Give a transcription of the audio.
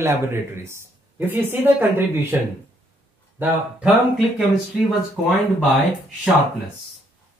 Laboratories. If you see the contribution, the term click chemistry was coined by Sharpless.